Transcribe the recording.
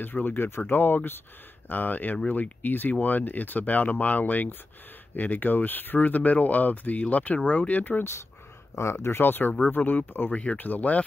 Is really good for dogs and really easy one. It's about a mile length, and it goes through the middle of the Lupton Road entrance. There's also a river loop over here to the left.